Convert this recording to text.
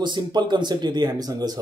Simple concept यदि हामीसँग छ।